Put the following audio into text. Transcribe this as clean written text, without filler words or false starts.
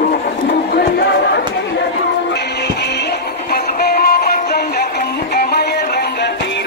పసుపేమో పచ్చంగా కుంకుమ ఎర్రంగా.